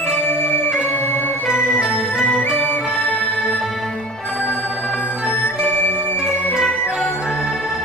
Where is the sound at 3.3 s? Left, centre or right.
Centre.